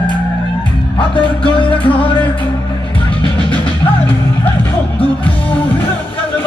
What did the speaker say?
আদর কইরা ঘরে। বন্ধু তুই।